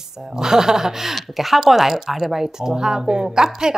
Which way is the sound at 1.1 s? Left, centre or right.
Centre.